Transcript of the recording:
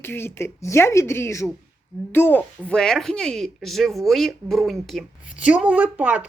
Квіти я відріжу до верхньої живої бруньки. В цьому випадку